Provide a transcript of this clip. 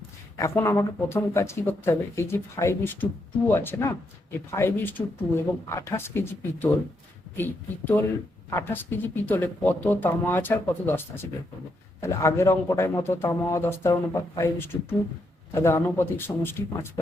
এখন আমাকে প্রথম কাজ কি করতে হবে, এই যে 5:2 আছে না, এই 5:2 এবং 28 কেজি পিতল, এই পিতল 28 কেজি পিতলে কত তামা আছে আর কত দস্তা আছে বের করবো। তাহলে আগের অঙ্কটার মতো তামা ও দস্তার অনুপাত 5:2, তাদের আনুপাতিক সমষ্টি 5।